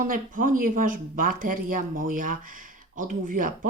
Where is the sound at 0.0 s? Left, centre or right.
Right.